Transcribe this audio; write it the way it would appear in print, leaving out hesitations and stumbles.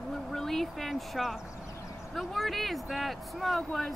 Relief and shock. The word is that Smaug was